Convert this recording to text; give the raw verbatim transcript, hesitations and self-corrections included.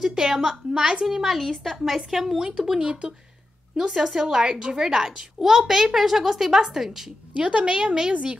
De tema mais minimalista, mas que é muito bonito no seu celular de verdade. O wallpaper eu já gostei bastante. E eu também amei os ícones.